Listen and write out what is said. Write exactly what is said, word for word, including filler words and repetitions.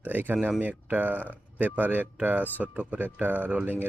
তো এখানে আমি একটা পেপারে একটা ছোট্ট করে একটা রোলিংয়ের।